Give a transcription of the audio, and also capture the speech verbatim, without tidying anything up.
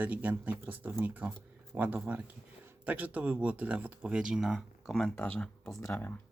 Inteligentnej prostowniko ładowarki. Także to by było tyle w odpowiedzi na komentarze. Pozdrawiam.